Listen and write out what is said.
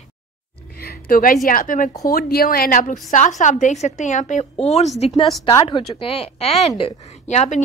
तो गाइज यहाँ पे मैं खोद दिया हूँ एंड आप लोग साफ साफ देख सकते हैं यहाँ पे ओर्स दिखना स्टार्ट हो चुके हैं। एंड यहाँ पे।